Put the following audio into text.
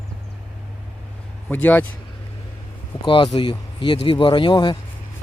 Ходять, показую, є дві бараньоги.